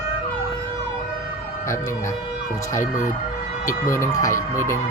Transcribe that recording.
แป๊บหนึ่งนะ ผมใช้มืออีกมือหนึ่งถ่ายอีกมือหนึ่ง